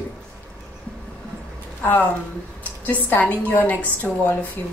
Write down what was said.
Just standing here next to all of you.